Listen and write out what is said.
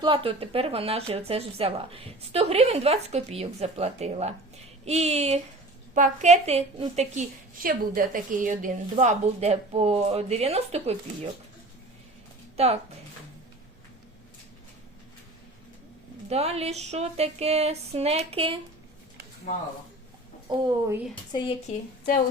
Плату тепер вона ж оце ж взяла. 100 гривень 20 копійок заплатила. І пакети, ну такі, ще буде такий один, два буде по 90 копійок. Так. Далі що таке снеки? Мало. Ой, це які? Це.